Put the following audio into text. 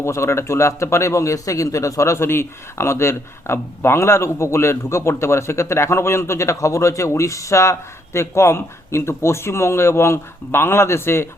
বঙ্গোপসাগরে এটা চলে আসতে পারে এবং এসে কিন্তু এটা সরাসরি আমাদের বাংলার উপকূলে ঢুকে পড়তে পারে। সেক্ষেত্রে এখনও পর্যন্ত যেটা খবর রয়েছে, উড়িষ্যাতে কম, কিন্তু পশ্চিমবঙ্গ এবং বাংলাদেশে